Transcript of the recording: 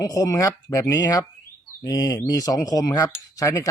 คมครับแบบนี้ครับ นี่มีสองคมครับ ใช้ใน